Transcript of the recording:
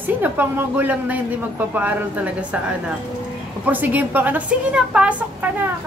Sino pang magulang na hindi magpapaaral talaga sa anak? Pursige pa anak, sige na, pasok ka na.